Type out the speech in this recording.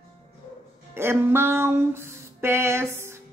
É mãos, pés.